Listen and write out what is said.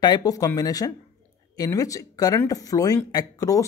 Type of combination in which current flowing across